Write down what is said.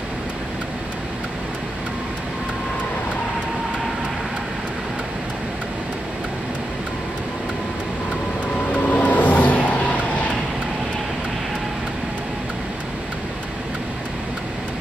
(no speech)